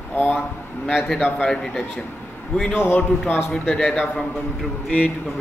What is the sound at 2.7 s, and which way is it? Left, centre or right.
Speech, left.